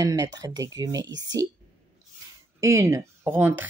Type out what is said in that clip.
Mettre des guillemets ici. Une rentrée.